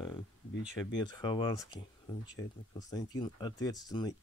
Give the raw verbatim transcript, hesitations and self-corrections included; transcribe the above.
Бич, обед, Хованский. Замечательно. Константин ответственный.